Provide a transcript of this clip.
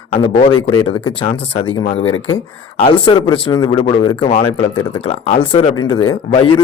அந்த போதை குறையிறதுக்கு சான்சஸ் அதிகமாகவே இருக்குது. அல்சர் பிரச்சனையிலிருந்து விடுபடுவதற்கு வாழைப்பழத்தை எடுத்துக்கலாம். அல்சர் அப்படின்றது வயிறு